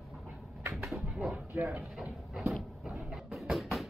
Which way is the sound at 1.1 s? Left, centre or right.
Centre.